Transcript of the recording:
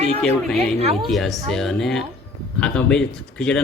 કે એવું કંઈ એનો ઇતિહાસ છે. અને આ તો બે ખીજડા.